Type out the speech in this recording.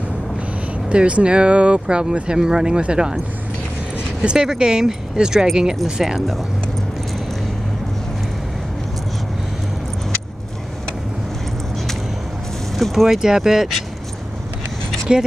There's no problem with him running with it on. His favorite game is dragging it in the sand, though. Good boy, Dabbit. Get